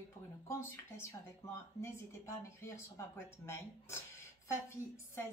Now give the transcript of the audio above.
Pour une consultation avec moi, n'hésitez pas à m'écrire sur ma boîte mail fafi16